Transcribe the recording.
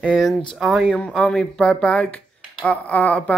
And I am on my back.